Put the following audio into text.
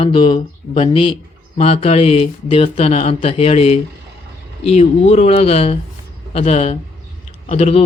ಒಂದು ಬನ್ನಿ ಮಹಾಕಾಳಿ ದೇವಸ್ಥಾನ ಅಂತ ಹೇಳಿ ಈ ಊರೊಳಗೆ ಅದ. ಅದರದು.